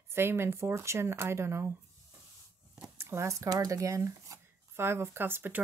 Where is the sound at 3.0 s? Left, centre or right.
Right.